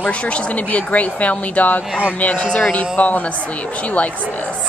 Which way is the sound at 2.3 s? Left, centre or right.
Left.